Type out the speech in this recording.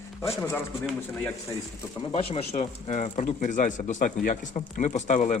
Давайте ми зараз подивимося на якість нарізки. Тобто ми бачимо, що продукт нарізається достатньо якісно. Ми поставили.